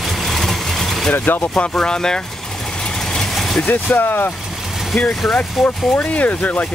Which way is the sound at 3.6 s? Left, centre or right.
Left.